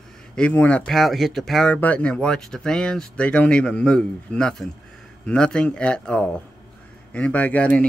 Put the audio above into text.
Even when I hit the power button and watch the fans, they don't even move. Nothing. Nothing at all. Anybody got any